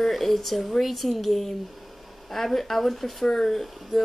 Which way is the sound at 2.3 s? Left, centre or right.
Centre.